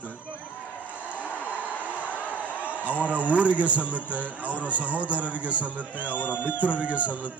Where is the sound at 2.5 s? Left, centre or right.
Left.